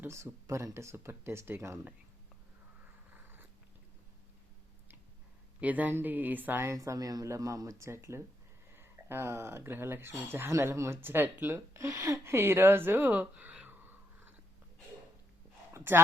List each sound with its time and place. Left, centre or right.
0.4 s speech: right
3.1 s cat: right
5.5 s speech: centre
6.7 s speech: right; by 13.9 s centre
15.7 s a sound: right